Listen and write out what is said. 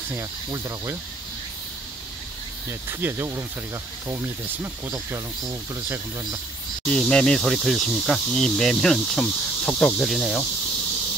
예, 울더라고요. 예, 특이하죠. 울음소리가. 도움이 됐으면 구독, 좋아요 꾹 눌러주세요. 감사합니다. 이 매미 소리 들리십니까? 이 매미는 좀 속도 느리네요.